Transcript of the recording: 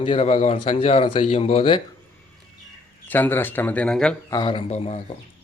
சந்திர பகவான் சஞ்சாரம் செய்யும் போது சந்திராஷ்டம தினங்கள் ஆரம்பமாகும்.